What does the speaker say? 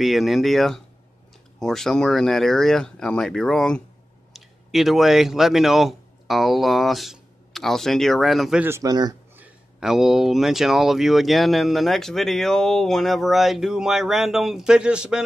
Be in India or somewhere in that area. I might be wrong. Either way, let me know. I'll send you a random fidget spinner. I will mention all of you again in the next video whenever I do my random fidget spinner.